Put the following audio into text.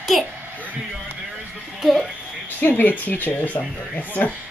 Get. Get. She's gonna be a teacher or something. I swear.